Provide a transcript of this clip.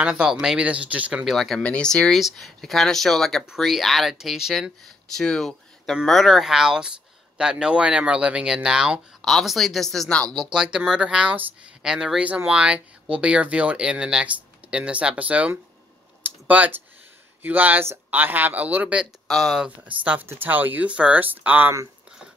Of thought maybe this is just going to be like a mini-series to kind of show like a pre-adaptation to the murder house that Noah and Em are living in now. Obviously, this does not look like the murder house, and the reason why will be revealed in this episode. But you guys, I have a little bit of stuff to tell you first.